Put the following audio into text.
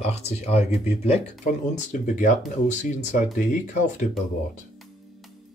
80 ARGB Black von uns den begehrten OCInside.de Kauftipp Award.